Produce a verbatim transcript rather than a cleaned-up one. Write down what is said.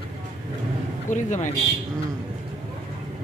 पूरी जमाई। हम्म।